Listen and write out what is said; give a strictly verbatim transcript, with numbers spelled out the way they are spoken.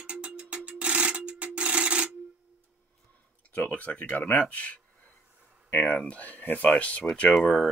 So it looks like it got a match. And if I switch over